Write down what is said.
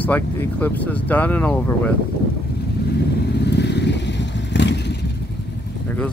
Like the eclipse is done and over with. There goes.